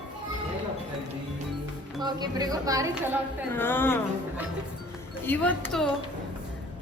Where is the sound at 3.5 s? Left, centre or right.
Centre.